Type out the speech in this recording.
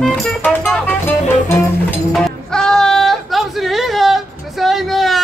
Dames en heren, we zijn.